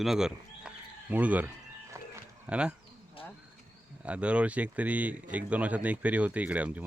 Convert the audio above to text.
जुनं घर, मूळ घर है ना. दरवर्षी एक तरी, एक दोन वर्षात एक फेरी होते इकडे आमची.